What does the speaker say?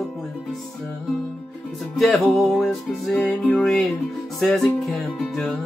With the sun. As the devil whispers in your ear, says it can't be done.